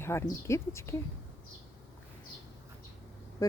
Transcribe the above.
Гарні квіточки.